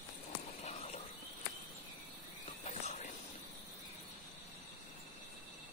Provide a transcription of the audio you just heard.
Lur.